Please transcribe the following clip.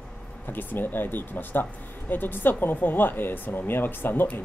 書き進められていきました。実はこの本は、その宮脇さんの